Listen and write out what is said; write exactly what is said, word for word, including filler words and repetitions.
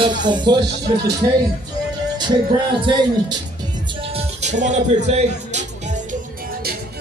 Up from Push, Mister Tay. Tay Brown, Tay. Come on up here, Tay.